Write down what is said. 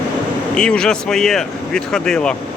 І вже своє відходила.